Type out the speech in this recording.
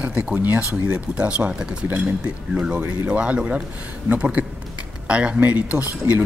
De coñazos y de putazos hasta que finalmente lo logres. Y lo vas a lograr no porque hagas méritos y el